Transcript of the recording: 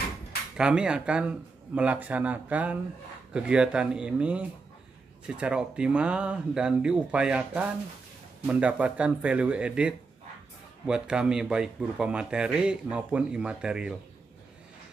Kami akan melaksanakan kegiatan ini secara optimal dan diupayakan mendapatkan value added buat kami, baik berupa materi maupun imaterial.